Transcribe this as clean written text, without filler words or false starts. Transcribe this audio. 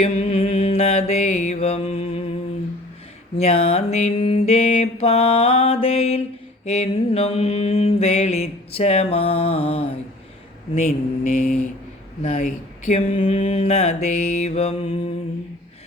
ദൈവം. ഞാൻ നിന്റെ പാതയിൽ എന്നും വെളിച്ചമായി നിന്നെ നയിക്കുന്ന ദൈവം.